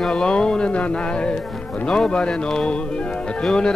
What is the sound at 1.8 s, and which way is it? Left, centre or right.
Music, centre.